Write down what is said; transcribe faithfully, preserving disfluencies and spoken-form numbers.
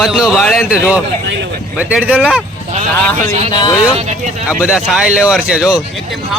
નું બાળે ને તો જો બતાડી દો લા. જોયું, આ બધા સાય લેવર છે જો.